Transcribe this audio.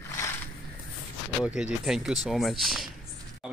Okay ji, thank you so much.